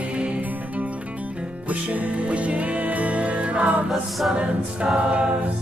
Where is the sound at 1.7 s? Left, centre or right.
Right.